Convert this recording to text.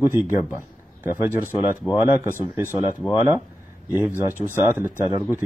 ይገባል። ከፈጅር ሶላት በኋላ፣ ከሱብሒ ሶላት በኋላ የሂፍዛችሁ ሰዓት ልታደርጉት።